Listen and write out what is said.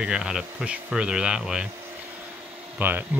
Figure out how to push further that way. But